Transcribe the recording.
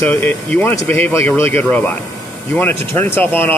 So you want it to behave like a really good robot. You want it to turn itself on.